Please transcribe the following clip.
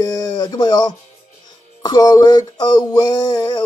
Yeah, come on, y'all. Crawling away.